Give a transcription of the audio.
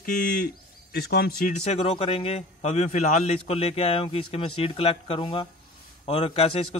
कि इसको हम सीड से ग्रो करेंगे। अभी मैं फिलहाल इसको लेके आया हूँ कि इसके मैं सीड कलेक्ट करूंगा और कैसे इसको।